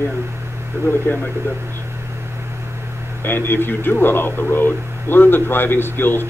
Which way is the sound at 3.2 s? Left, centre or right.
Left.